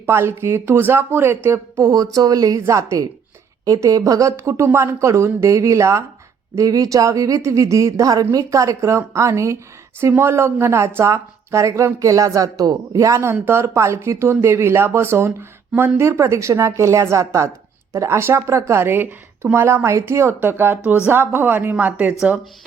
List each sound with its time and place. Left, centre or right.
0.0 s speech: right
1.8 s a woman's voice: right
6.6 s speech: right
8.4 s speech: right
13.4 s speech: right
20.8 s speech: centre
21.1 s speech: right